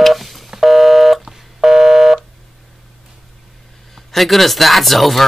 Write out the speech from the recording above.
Thank goodness that's over.